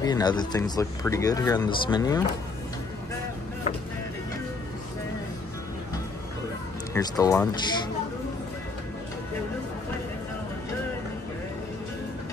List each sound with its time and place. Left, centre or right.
0.0 s speech: centre
6.9 s speech: centre